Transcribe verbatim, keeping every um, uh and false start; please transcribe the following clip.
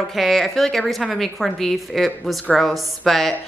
Okay, I feel like every time I made corned beef, it was gross, but